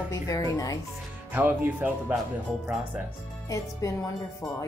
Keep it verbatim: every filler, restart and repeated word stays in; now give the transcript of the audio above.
Be very nice. How have you felt about the whole process? It's been wonderful.